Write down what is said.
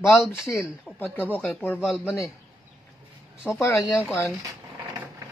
Valve seal, upat ka buok kay 4 valve man eh. So far ang iyang kuan.